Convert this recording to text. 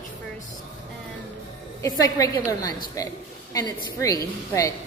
First, and it's like regular lunch, but and it's free, but.